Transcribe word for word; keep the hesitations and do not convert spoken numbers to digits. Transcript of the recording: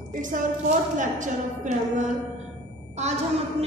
It's our fourth lecture of grammar. आज हम अपने।